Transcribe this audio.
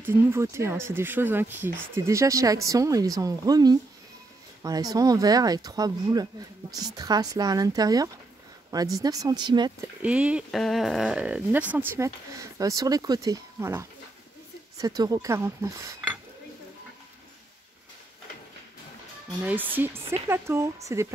Des nouveautés, hein. C'est des choses, hein, qui étaient déjà chez Action et ils ont remis. Voilà, ils sont en verre avec trois boules, des petits strass là à l'intérieur. Voilà, 19 cm et 9 cm sur les côtés. Voilà, 7,49 €. On a ici ces plateaux, c'est des